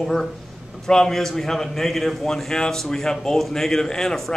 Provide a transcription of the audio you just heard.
Over. The problem is we have a negative 1/2, so we have both negative and a fraction.